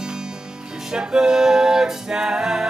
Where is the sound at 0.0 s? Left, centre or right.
Centre.